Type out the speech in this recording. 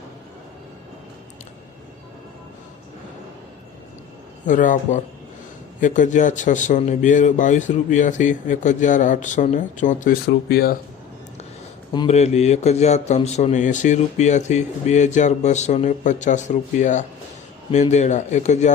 રાપર 1622 રૂપિયાથી 1834 રૂપિયા. અમરેલી 1380 રૂપિયાથી 2250 રૂપિયા. મેંદરડા 1000.